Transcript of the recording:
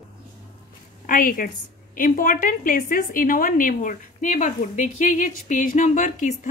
आइए kids, important places in our neighbourhood. देखिए ये पेज नंबर किस।